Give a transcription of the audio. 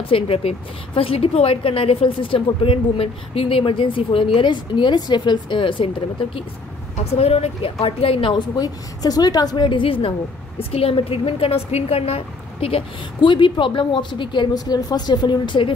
Centre पे। Facility provide करना है referral system for pregnant women during the emergency for the nearest referral centre, मतलब कि आप समझ रहे हो ना कि RTI ना हो, उसमें कोई sexually transmitted disease ना हो, इसके लिए हमें ट्रीटमेंट करना, स्क्रीन करना है, ठीक है। कोई भी प्रॉब्लम हो ऑब्स्टेट्रिक केयर में उसके लिए first referral unit selected।